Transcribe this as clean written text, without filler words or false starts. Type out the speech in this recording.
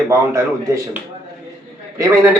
బాగుంటుందని ఉద్దేశం. ఏమైందంటే.